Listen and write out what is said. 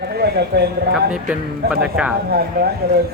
ครับนี่เป็นบรรยากาศ